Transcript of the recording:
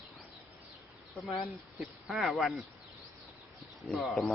ประมาณ15 วัน ประมาณ